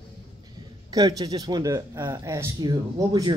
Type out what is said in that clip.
Coach, I just wanted to ask you, what was your